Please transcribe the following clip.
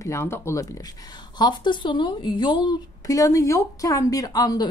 Planda olabilir. Hafta sonu yol planı yokken bir anda